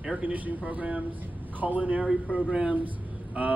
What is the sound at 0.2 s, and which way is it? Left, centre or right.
Speech, right.